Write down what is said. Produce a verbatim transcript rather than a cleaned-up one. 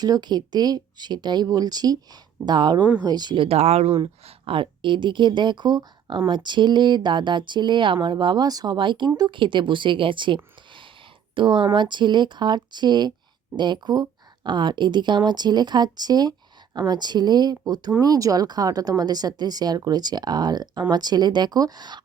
খেতে, সেটাই বলছি, দারুণ হয়েছিল, দারুণ। আর এদিকে দেখো আমার ছেলে, দাদার ছেলে, আমার বাবা সবাই কিন্তু খেতে বসে গেছে। তো আমার ছেলে খাচ্ছে দেখো, আর এদিকে আমার ছেলে খাচ্ছে। আমার ছেলে প্রথমেই জল খাওয়াটা তোমাদের সাথে শেয়ার করেছে। আর আমার ছেলে দেখো।